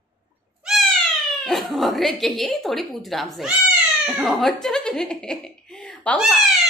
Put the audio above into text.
अरे क्या ये थोड़ी पूछ रहा आपसे। अच्छा बाबू।